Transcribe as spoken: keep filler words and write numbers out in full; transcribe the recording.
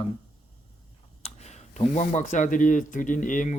동방 박사들이 드린 예물.